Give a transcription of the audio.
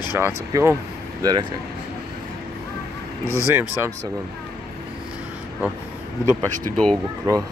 Srácok, jó? Gyerekek. Ez az én szemszögöm a budapesti dolgokról.